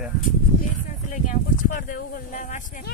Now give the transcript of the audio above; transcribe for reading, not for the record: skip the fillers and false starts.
Bersin sizlarga ham qo'chqorday o'g'illar, mana shunday.